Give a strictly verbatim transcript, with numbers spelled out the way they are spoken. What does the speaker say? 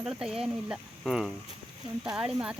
ಏನೂ ಇಲ್ಲ. ಹ್ಞೂ. ಒಂದು ತಾಳಿ ಮಾತು.